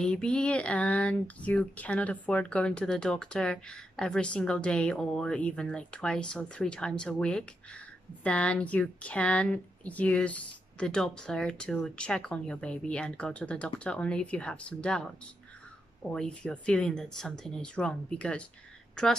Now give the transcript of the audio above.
Baby and you cannot afford going to the doctor every single day or even like twice or three times a week, then you can use the Doppler to check on your baby and go to the doctor only if you have some doubts or if you're feeling that something is wrong. Because trust